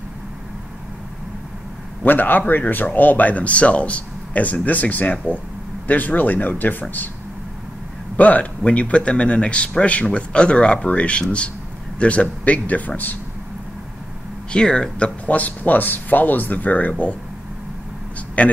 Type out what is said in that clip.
When the operators are all by themselves, as in this example, there's really no difference. But when you put them in an expression with other operations, there's a big difference. Here, the plus plus follows the variable and